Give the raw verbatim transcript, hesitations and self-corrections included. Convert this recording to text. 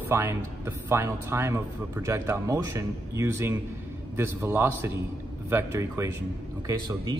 Find the final time of a projectile motion using this velocity vector equation. Okay, so these